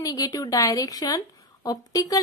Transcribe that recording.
Negative direction, optical.